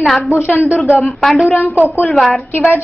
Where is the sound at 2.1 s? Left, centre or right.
Centre.